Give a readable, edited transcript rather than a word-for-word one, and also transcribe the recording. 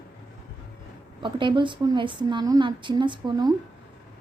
1 table spoon వేస్తున్నాను, నా చిన్న స్పూను.